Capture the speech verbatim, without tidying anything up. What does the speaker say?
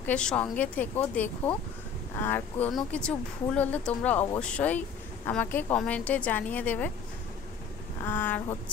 সঙ্গে থেকো, দেখো। আর কোনো কিছু ভুল হলে তোমরা অবশ্যই আমাকে কমেন্টে জানিয়ে দেবে। আর হচ্ছে।